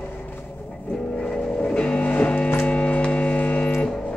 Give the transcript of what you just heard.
(no speech)